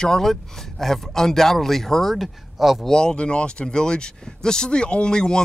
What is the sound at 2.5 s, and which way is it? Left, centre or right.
Speech, centre.